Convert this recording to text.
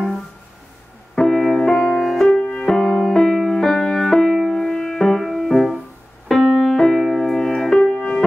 (no speech)